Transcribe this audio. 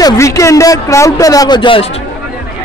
উইকেন্ডের ক্রাউডটা দেখো জাস্ট।